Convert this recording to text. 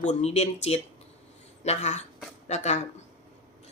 บนนี้เด่น7นะคะ แล้วก็